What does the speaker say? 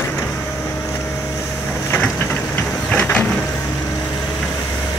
(no speech)